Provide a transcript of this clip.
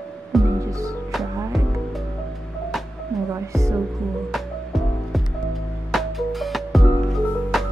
And then just drag. Oh my gosh, so cool.